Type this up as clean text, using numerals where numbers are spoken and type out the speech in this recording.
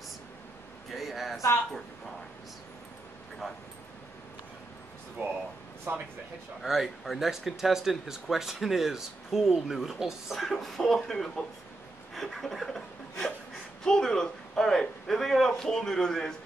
Gay ass porcupines. Cut. First of all, Sonic is a hedgehog. All right, our next contestant, his question is pool noodles. Pool noodles. Pool noodles. All right, the thing about pool noodles is